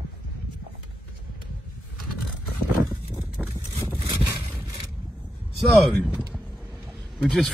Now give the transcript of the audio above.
So, we've just